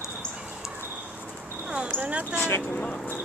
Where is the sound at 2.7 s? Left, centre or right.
Left.